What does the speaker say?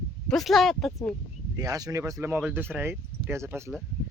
पुसला आताच मी. ते अश्विनी पासलं मोबाईल दुसरा आहे, त्याचं पासलं.